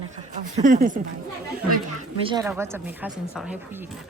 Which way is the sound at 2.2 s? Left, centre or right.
Centre.